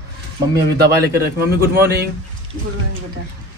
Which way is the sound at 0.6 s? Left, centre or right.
Right.